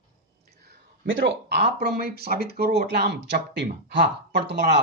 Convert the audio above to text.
મિત્રો, આ પ્રમેય સાબિત કરવો એટલે આમ ચપટીમાં, હા, પણ તમારા.